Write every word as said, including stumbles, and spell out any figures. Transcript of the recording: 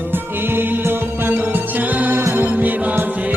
အေးလိုပန်းလိုချမ်းမြေပါစေ။